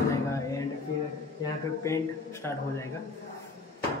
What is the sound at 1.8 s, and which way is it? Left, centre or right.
Speech, centre.